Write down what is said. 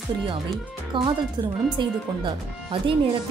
ஐஸ்வர்யாவை காதல் திருமணம் செய்து கொண்டார். அதே நேரத்தில்.